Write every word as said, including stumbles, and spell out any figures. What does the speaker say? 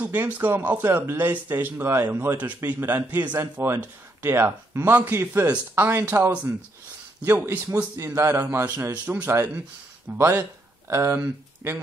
Gamescom auf der PlayStation drei und heute spiele ich mit einem P S N-Freund, der Monkey Fist tausend. Jo, ich musste ihn leider mal schnell stumm schalten, weil, ähm, irgendwann